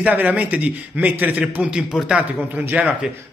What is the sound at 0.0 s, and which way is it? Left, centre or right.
A man's voice, right.